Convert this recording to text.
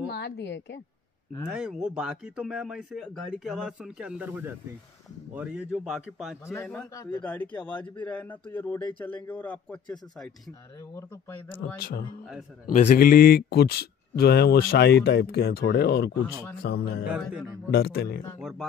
मार दिया क्या? नहीं, वो बाकी तो मैम ऐसे गाड़ी की आवाज सुन के अंदर हो जाते हैं, और ये जो बाकी 5-6 है ना, तो ये गाड़ी की आवाज भी रहे ना तो ये रोड ही चलेंगे और आपको अच्छे से साइटिंग। अरे और तो पैदल। अच्छा, ऐसा। बेसिकली कुछ जो है वो शाही टाइप के हैं थोड़े, और कुछ सामने आ जाते हैं, डरते नहीं। और।